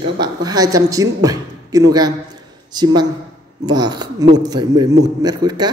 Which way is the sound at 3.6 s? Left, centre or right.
Centre.